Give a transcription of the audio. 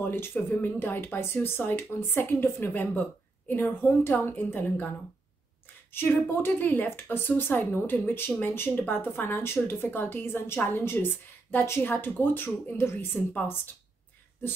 College for Women died by suicide on 2nd of November in her hometown in Telangana. She reportedly left a suicide note in which she mentioned about the financial difficulties and challenges that she had to go through in the recent past. The